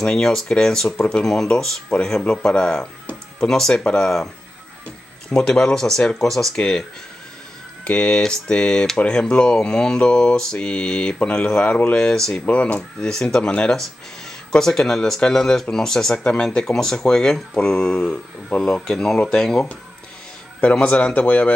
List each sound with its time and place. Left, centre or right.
0.0 s speech: centre
5.3 s speech: centre
6.5 s speech: centre
7.8 s speech: left
9.3 s mantra: centre
12.0 s speech: centre
12.4 s speech: left
13.0 s speech: centre
20.8 s mantra: left